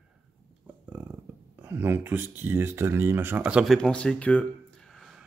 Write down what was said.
Donc tout ce qui est Stanley, machin. Ah, ça me fait penser que.